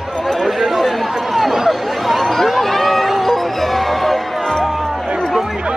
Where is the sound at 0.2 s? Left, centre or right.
Centre.